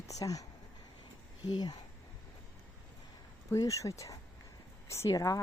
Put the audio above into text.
І пишуть всі.